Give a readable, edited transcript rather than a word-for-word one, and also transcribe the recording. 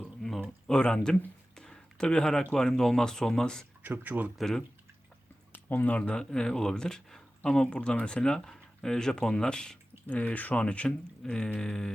Öğrendim. Tabii her akvaryumda olmazsa olmaz çöpçü balıkları. Onlar da olabilir. Ama burada mesela Japonlar şu an için.